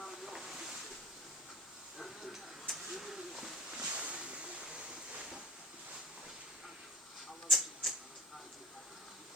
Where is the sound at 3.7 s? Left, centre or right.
Right.